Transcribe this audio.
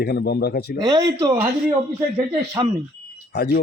এখানে বম রাখা ছিল? এই তো হাজিরি অফিসের গেটের সামনে। হাজি।